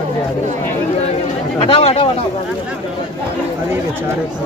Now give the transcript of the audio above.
हटाओ हटाओ हटाओ। अरे बेचारे।